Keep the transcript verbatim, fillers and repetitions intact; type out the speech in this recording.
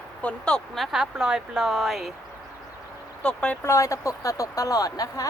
ฝนตกนะคะ ปลอยปลอย ตกปลอยปลอยแต่ตกแต่ตกตลอดนะคะ